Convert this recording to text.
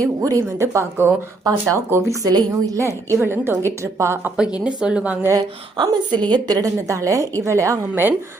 ஊரே வந்து பார்க்கும். பார்த்தா கோவில் சிலையும் இல்லை, இவளும் தொங்கிட்டு இருப்பா. அப்ப என்ன சொல்லுவாங்க? அம்மன் சிலையை திருடினதால இவளை அம்மன்